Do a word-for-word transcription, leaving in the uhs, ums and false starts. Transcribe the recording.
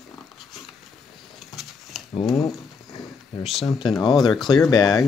Oh, there's something. Oh, they're clear bags.